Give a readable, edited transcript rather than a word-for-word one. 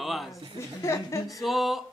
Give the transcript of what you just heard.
Awazi. So.